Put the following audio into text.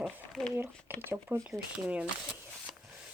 이렇게 접어주시면 돼요.